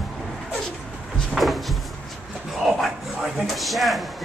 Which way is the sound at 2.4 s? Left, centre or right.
Centre.